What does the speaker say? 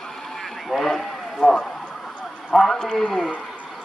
นี่ หรอ ทางดีนี่